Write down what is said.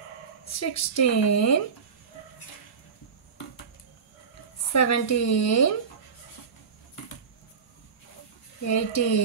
16, 17, 18.